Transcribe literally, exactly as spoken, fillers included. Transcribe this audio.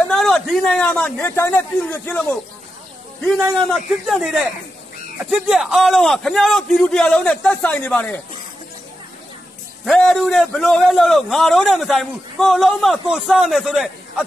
ခင်ဗျားတို့ဒီနိုင်ငံမှာနေထိုင်တဲ့ပြည်သူတွေဖြစ်လို့မို့ဒီနိုင်ငံမှာဖြစ်ပျက်နေတဲ့အဖြစ်ပျက်အားလုံးဟာခင်ဗျားတို့ပြည်သူတရားလုံးနဲ့သက်ဆိုင်နေပါတယ်။ဘယ်သူတွေဘလို့ပဲလုပ်လို့ငါတို့နဲ့မဆိုင်ဘူး။ကိုလုံးမကိုစားမယ်ဆိုတဲ့အ